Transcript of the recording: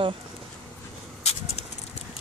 Go.